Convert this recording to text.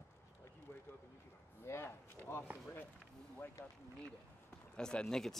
Like you wake up and you be like, Yeah, off the rip. When you wake up, you need it. That's that nicotine.